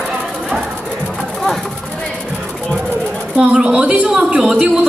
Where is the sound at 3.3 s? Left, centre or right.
Centre.